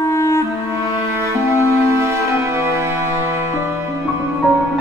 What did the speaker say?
(no speech)